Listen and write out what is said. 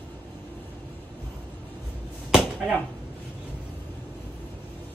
25.